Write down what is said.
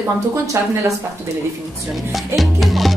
Quanto concerne l'aspetto delle definizioni. E in che modo?